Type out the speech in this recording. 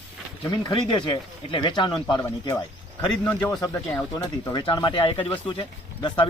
જમીન ખરીદે છે એટલે વેચાણ નોંધ પાડવાની કહેવાય. ખરીદ નોંધ જેવો શબ્દ ક્યાંય આવતો નથી. તો વેચાણ માટે આ એક જ વસ્તુ છે. દસ્તાવેજ.